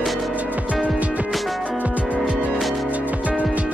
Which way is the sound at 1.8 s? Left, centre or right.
Right.